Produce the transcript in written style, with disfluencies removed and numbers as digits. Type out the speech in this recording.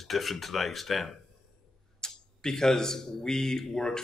Different to that extent? Because we worked